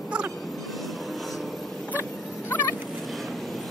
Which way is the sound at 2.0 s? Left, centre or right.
Left.